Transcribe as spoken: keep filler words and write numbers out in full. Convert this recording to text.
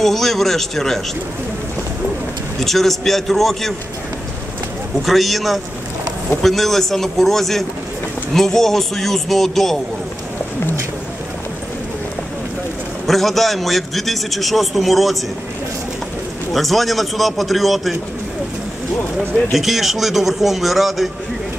Могли врешті-решт. І через п'ять років Україна опинилася на порозі нового союзного договору. Пригадаймо, як в дві тисячі шостому році так звані націонал-патріоти, які йшли до Верховної Ради,